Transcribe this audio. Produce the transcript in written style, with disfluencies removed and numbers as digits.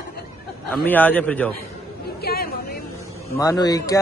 अम्मी आ जाए फिर जाओ। क्या है मानो ये क्या?